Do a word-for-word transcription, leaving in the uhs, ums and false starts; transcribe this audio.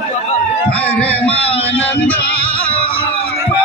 Paramananda.